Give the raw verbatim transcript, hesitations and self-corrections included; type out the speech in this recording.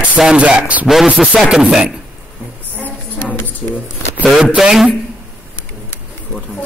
X times x. What was the second thing? X times two. Third thing? Four times.